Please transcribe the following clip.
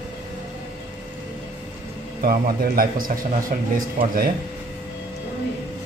তো আমাদের লাইপোসাকশন আসলে লেস্ট পর্যায়ে।